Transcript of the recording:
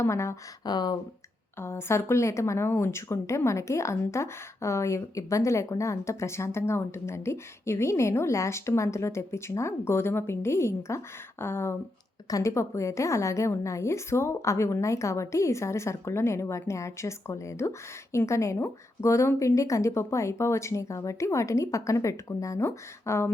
మన సరుకులనైతే మనం ఉంచుకుంటే మనకి అంత ఇబ్బంది లేకుండా అంత ప్రశాంతంగా ఉంటుందండి. ఇవి నేను లాస్ట్ మంత్లో తెప్పించిన గోధుమ పిండి ఇంకా కందిపప్పు అయితే అలాగే ఉన్నాయి. సో అవి ఉన్నాయి కాబట్టి ఈసారి సరుకుల్లో నేను వాటిని యాడ్ చేసుకోలేదు. ఇంకా నేను గోధుమ పిండి, కందిపప్పు అయిపోవచ్చినాయి కాబట్టి వాటిని పక్కన పెట్టుకున్నాను.